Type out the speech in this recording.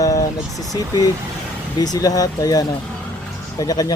Nagsisipi, busy lahat. Ayan oh. Kanya-kanya.